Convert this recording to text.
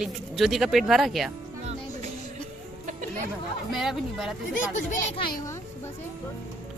ज्योति का पेट भरा क्या? नहीं भरा, मेरा भी नहीं भरा। दीदी कुछ भी नहीं खाई हूँ सुबह से।